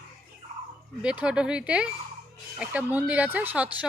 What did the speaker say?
বেথুয়াডহরিতে একটা মন্দির আছে, সৎসঙ্গ।